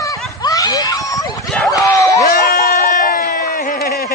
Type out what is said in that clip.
Yay!